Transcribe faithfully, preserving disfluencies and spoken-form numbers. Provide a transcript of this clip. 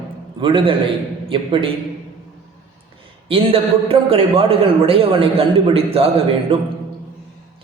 விடுதலை எப்படி? இந்த குற்றம் குறைபாடுகள் உடையவனை கண்டுபிடித்தாக வேண்டும்.